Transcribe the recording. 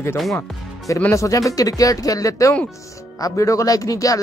जाऊंगा। फिर मैंने सोचा मैं क्रिकेट खेल लेते हूँ। आप वीडियो को लाइक नहीं किया।